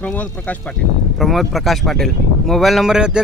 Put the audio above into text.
Pramod Prakash Patil. Pramod Prakash Patil. Mobile number ಹೇಳ್ತೀರಿ?